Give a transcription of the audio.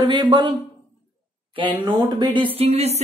Can not be distinguished.